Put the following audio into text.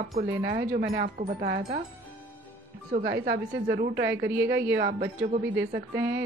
आपको लेना है जो मैंने आपको बताया था। सो गाइस, आप इसे ज़रूर ट्राई करिएगा, ये आप बच्चों को भी दे सकते हैं।